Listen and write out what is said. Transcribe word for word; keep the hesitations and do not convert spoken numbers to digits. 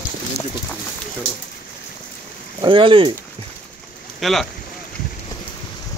Ρε Μιχάλη. Έλα.